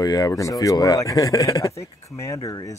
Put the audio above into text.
Oh yeah, we're gonna feel that. Like I think Commander is.